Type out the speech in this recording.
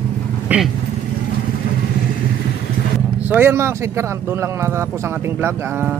So ayan mga sidecar, doon lang natapos ang ating vlog.